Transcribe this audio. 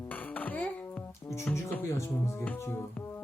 Ne? Üçüncü kapıyı açmamız gerekiyor.